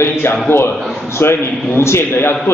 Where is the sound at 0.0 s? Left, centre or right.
Left.